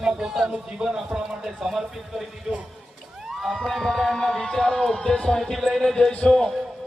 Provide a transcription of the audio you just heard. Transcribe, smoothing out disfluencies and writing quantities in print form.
પોતાનું જીવન આપણા માટે સમર્પિત કરી દીધું. આપણે બધા એમના વિચારો, ઉપદેશો અહીંથી લઈને જઈશું.